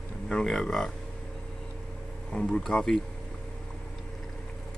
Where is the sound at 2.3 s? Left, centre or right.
Centre.